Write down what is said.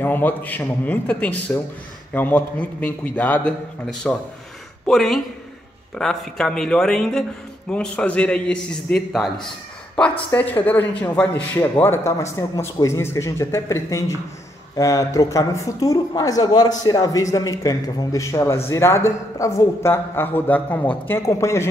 É uma moto que chama muita atenção, é uma moto muito bem cuidada, olha só. Porém, para ficar melhor ainda, vamos fazer aí esses detalhes. Parte estética dela a gente não vai mexer agora, tá? Mas tem algumas coisinhas que a gente até pretende trocar no futuro, mas agora será a vez da mecânica. Vamos deixar ela zerada para voltar a rodar com a moto. Quem acompanha a gente